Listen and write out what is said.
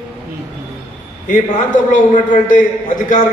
ఈ ప్రాంతంలో ఉన్నటువంటి అధికారులు.